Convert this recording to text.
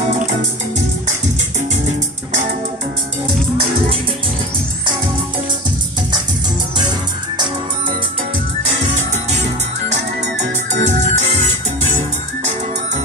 (no speech)